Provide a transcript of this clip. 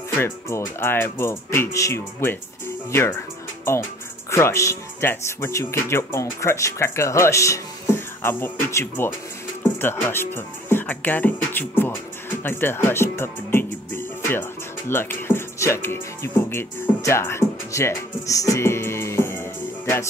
Crippled, I will beat you with your own crush. That's what you get, your own crutch. Crack a hush. I will eat you up, the hush puppy. I gotta eat you up like the hush puppy. Do you really feel lucky, Chucky? You will get digested. That's